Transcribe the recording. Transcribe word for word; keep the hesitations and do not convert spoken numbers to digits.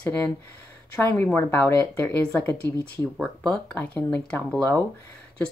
In, try and read more about it. There is like a D B T workbook I can link down below, just